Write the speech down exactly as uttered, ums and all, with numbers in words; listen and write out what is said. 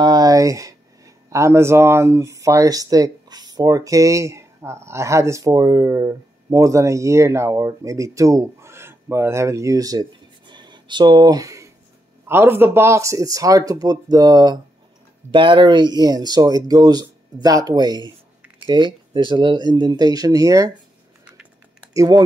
My Amazon Firestick four K. I had this for more than a year now, or maybe two, but I haven't used it. So out of the box, it's hard to put the battery in, so it goes that way. Okay, there's a little indentation here. It won't.